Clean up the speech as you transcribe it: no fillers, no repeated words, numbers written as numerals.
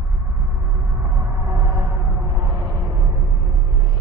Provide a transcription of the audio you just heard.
(no speech)